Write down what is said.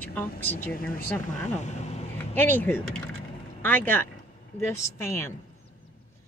Oxygen or something, I don't know. Anywho, I got this fan.